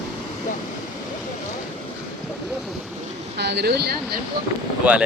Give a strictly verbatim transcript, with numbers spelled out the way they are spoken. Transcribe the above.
ആഗ്രഹമില്ല, എന്നാലും പോവാം. പോവാല്ലേ?